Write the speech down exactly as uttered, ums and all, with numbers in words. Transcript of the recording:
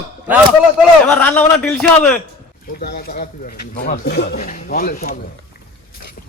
চলো চলো। এবার রান্না বান্না ডিলসি হবে। চলে চলে।